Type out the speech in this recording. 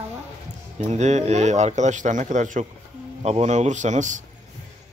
Şimdi arkadaşlar ne kadar çok abone olursanız.